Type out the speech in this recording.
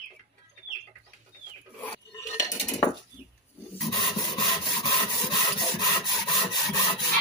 (no speech)